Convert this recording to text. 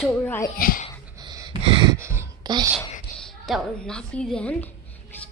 Alright. Guys, that will not be the end.